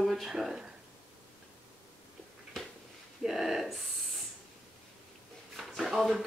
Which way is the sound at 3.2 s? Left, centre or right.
Centre.